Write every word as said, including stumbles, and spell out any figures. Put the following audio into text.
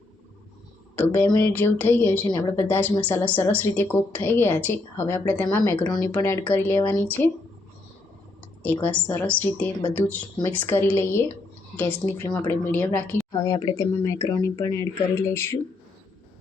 તો બે મિનિટ જેવું થઈ ગયું છે અને આપણે બધા જ મસાલા સરસ રીતે કૂક થઈ ગયા છે. હવે આપણે તેમાં મેક્રોની પણ એડ કરી લેવાની છે. એકવાર સરસ રીતે બધું જ મિક્સ કરી લઈએ. ગેસની ફ્લેમ આપણે મીડિયમ રાખી. હવે આપણે તેમાં મેક્રોની પણ એડ કરી લઈશું.